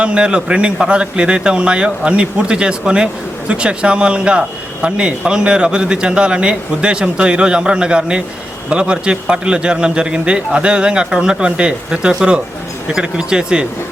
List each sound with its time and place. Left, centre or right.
0.0 s a man's voice: centre